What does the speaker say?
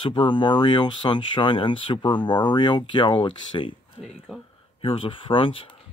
Super Mario Sunshine and Super Mario Galaxy. There you go. Here's the front.